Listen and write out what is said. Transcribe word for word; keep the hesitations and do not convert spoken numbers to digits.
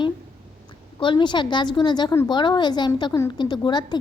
কলমি শাক গাছগুলো যখন বড় হয়ে যায়, আমি তখন কিন্তু গোড়ার থেকে।